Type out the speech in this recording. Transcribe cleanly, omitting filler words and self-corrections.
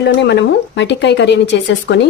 లోనే మనము మటికాయ కర్రీని చేసేసుకొని.